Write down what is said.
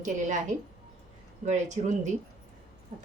केलेलं आहे गळ्याची रुंदी. आता.